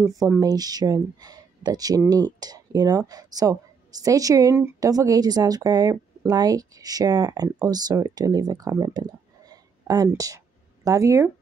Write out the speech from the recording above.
Information that you need, you know. So stay tuned. Don't forget to subscribe, like, share, and also to leave a comment below. And love you.